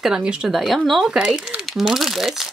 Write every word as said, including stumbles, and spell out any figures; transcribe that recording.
Nam jeszcze dają. No okej, może być.